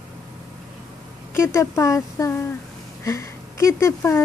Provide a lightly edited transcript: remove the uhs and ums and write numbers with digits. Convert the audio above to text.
¿Qué te pasa? ¿Qué te pasa?